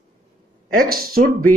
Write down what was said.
X should be